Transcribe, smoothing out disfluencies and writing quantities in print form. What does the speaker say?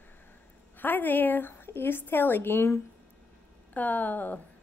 Hi there, it's Tell again.